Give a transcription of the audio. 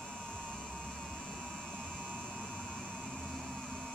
(no speech)